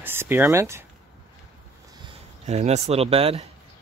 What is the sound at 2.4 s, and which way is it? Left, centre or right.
Speech, right.